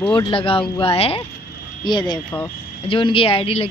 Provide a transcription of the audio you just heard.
Board लगा हुआ है, ये देखो जो उनकी आईडी लगी।